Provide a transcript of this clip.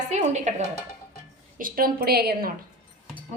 ಉಂಡೆ ಕಟ್ಕೋಬೇಕು. ಇಷ್ಟೊಂದು ಪುಡಿ ಆಗ್ಯದ ನೋಡ್ರಿ.